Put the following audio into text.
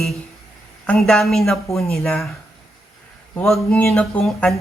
Ang dami na po nila. Huwag niyo na pong